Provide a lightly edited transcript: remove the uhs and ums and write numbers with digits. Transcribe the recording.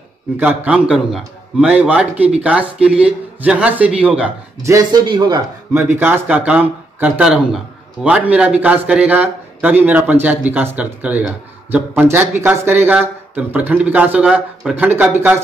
इनका काम करूंगा। मैं वार्ड के विकास के लिए जहां से भी होगा, जैसे भी होगा, मैं विकास का काम करता रहूंगा। वार्ड मेरा विकास करेगा तभी मेरा पंचायत विकास करेगा। जब पंचायत विकास करेगा तो प्रखंड विकास होगा, प्रखंड का विकास।